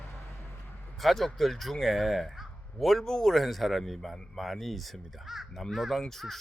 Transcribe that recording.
가족들 중에 월북을 한 사람이 많이 있습니다. 남로당 출신.